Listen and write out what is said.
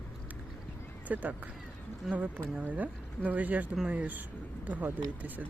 Це так. Ну, ви поняли, да? Ну ви ж, я ж думаю, догадуєтеся.